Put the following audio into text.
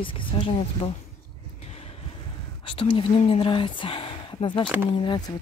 Саженец был. Что мне в нем не нравится? Однозначно мне не нравится вот.